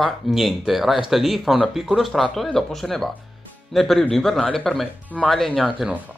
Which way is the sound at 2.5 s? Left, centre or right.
Centre.